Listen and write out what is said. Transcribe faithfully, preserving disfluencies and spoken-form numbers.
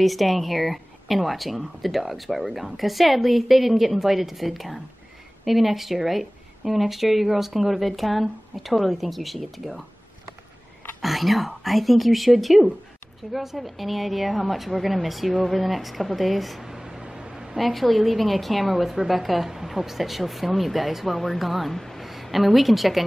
Be staying here and watching the dogs while we're gone, because sadly, they didn't get invited to VidCon. Maybe next year, right? Maybe next year you girls can go to VidCon. I totally think you should get to go. I know. I think you should too. Do you girls have any idea how much we're gonna miss you over the next couple days? I'm actually leaving a camera with Rebecca in hopes that she'll film you guys while we're gone. I mean, we can check on